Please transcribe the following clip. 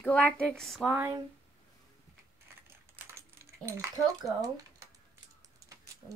Galactic Slime and Coco.